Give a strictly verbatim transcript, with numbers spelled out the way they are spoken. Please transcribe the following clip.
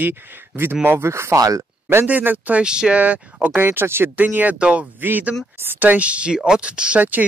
Widmowych fal. Będę jednak tutaj się ograniczać jedynie do widm z części od trzeciej.